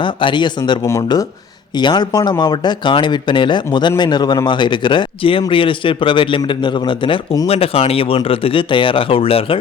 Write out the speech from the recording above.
அரிய சந்தர்ப்பம் உண்டு. யாழ்ப்பாண மாவட்ட காணி விற்பனையில் முதன்மை நிறுவனமாக இருக்கிற JM real estate private limited நிறுவனத்தினர் உங்கண்ட காணியை வேண்டுறதுக்கு தயாராக உள்ளார்கள்.